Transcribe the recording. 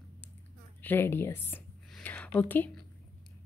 radius. Okay.